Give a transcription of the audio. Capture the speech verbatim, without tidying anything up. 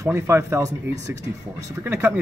twenty-five thousand eight hundred sixty-four. So if you're gonna cut me